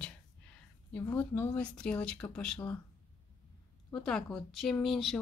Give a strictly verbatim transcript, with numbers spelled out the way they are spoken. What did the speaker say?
И вот новая стрелочка пошла. Вот так вот. Чем меньше